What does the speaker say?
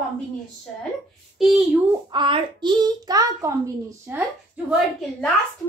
Combination, TURE का combination जो word के लास्ट।